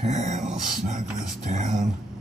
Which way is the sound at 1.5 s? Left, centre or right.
Centre.